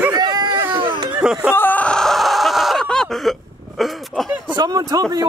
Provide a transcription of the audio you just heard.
Someone told me you